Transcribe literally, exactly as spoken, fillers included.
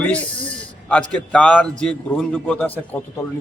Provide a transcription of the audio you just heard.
Police আজকে তার যে গ্রহণযোগ্যতা সে কত তলনি।